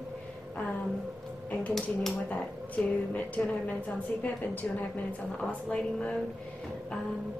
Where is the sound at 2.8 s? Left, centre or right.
Centre.